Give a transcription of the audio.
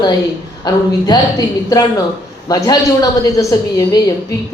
नाही. आणि विद्यार्थी मित्रांनो, माझ्या जीवनामध्ये जसं मी MA MPhil.